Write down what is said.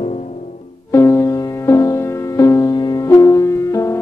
(no speech)